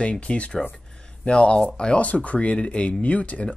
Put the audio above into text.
Same keystroke. Now I also created a mute and